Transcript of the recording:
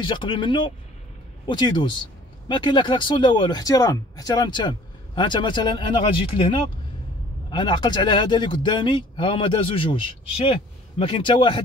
جا قبل منه وتيدوز، ما كاين لا كلاكسون لا والو، احترام احترام تام. ها انت مثلا أنا غاجيت لهنا، أنا عقلت على هذا اللي قدامي، ها هما دازو جوج، شيه ما كاين حتى واحد.